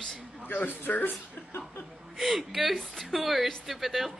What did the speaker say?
Ghosters. Ghost tours, stupid. They're